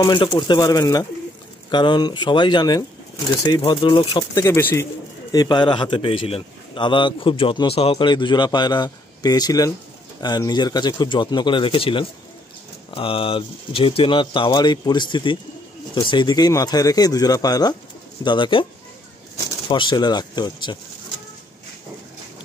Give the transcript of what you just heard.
কমেন্টও করতে পারবেন না, কারণ সবাই জানেন যে সেই ভদ্রলোক সবথেকে বেশি এই পায়রা হাতে পেয়েছিলেন। দাদা খুব যত্ন সহকারে এই দুজোড়া পায়রা পেয়েছিলেন, নিজের কাছে খুব যত্ন করে রেখেছিলেন। আর যেহেতু এনার তাওয়ার এই পরিস্থিতি, তো সেই দিকেই মাথায় রেখে এই দুজোড়া পায়রা দাদাকে ফর সেলে রাখতে হচ্ছে।